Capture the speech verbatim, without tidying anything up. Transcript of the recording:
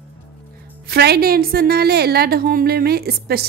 ஃப்ரைடேன்னு சொன்னாலே எல்லா ஹோம்லேயுமே ஸ்பெஷல்.